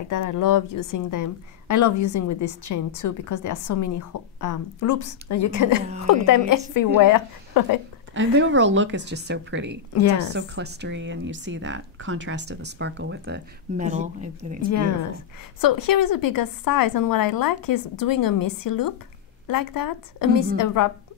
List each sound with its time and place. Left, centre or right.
0.1 s a woman's voice: left
8.1 s speech: right
15.6 s speech: left